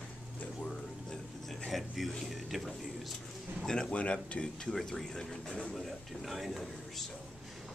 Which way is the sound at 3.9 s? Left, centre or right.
Left.